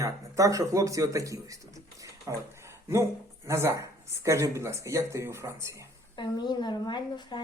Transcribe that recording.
Так що хлопці отакі ось тут. От. Ну, Назар, скажи, будь ласка, як тобі у Франції? Мені нормально.